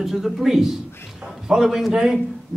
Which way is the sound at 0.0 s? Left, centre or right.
Centre.